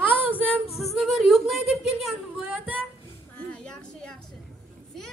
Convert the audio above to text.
Ha, o'zim sizni bir yo'qlay deb kelgandim, boy ota. Ha, yaxshi, yaxshi. Sen